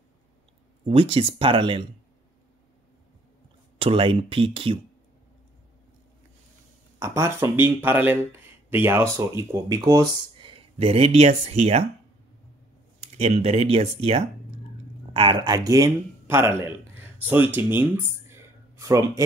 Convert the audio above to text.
which is parallel to line PQ. Apart from being parallel, they are also equal because the radius here and the radius here are again parallel. So it means from